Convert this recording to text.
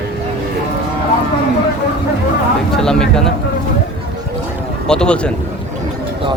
দেখছিলাম এখানে। কত বলছেন?